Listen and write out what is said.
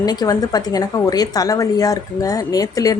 இன்றைக்கி வந்து பார்த்திங்கனாக்கா ஒரே தலைவலியாக இருக்குங்க. நேற்றுலேருந்து.